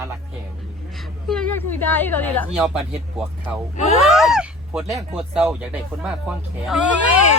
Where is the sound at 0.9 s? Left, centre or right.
Centre.